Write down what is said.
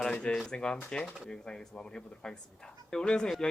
이제 선생과 함께 영상 여기서 마무리해 보도록 하겠습니다. 네, 오늘 영상.